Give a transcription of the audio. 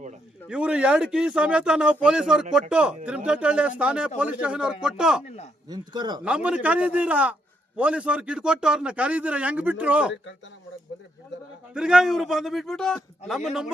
ಇವರು ಎರಡು ಕೀ ಸಮೇತ ನಾವು ಪೊಲೀಸ್ ಅವ್ರಿಗೆ ಕೊಟ್ಟು, ತಿರುಮಚಟ್ಟಹಳ್ಳಿ ಸ್ಥಾನೀಯ ಪೊಲೀಸ್ ಸ್ಟೇಷನ್ ಅವ್ರಿಗೆ ಕೊಟ್ಟು, ನಮ್ಮನ್ನ ಕರೀದಿರಾ, ಪೊಲೀಸ್ ಅವ್ರಿಗೆ ಕಿಡ್ಕೊಟ್ಟು ಅವ್ರನ್ನ ಕರೀದಿರ ಹೆಂಗ್ ಬಿಟ್ರು? ತಿರ್ಗಾ ಇವ್ರು ಬಂದು ಬಿಟ್ಬಿಟ್ಟು ನಮ್ಮ.